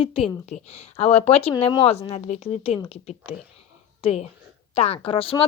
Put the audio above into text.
Клітинки, але потім не може на дві клітинки піти. Так, розсмотримо.